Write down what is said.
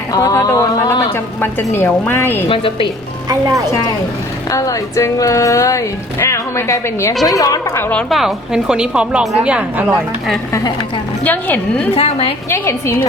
เพราะถ้าโดนมันแล้วมันจะเหนียวไหม มันจะติด อร่อย ใช่ อร่อยจังเลย อ้าวทำไมกลายเป็นอย่างเงี้ยเฮ้ยร้อนเปล่าร้อนเปล่าเป็นคนนี้พร้อมลองทุกอย่างอร่อย อ่ะอ่ะให้อาการ ยังเห็น ข้าวไหม ยังเห็นสีเหลือง